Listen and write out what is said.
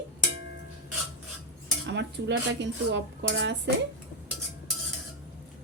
আমার চুলাটা কিন্তু অফ করা আছে।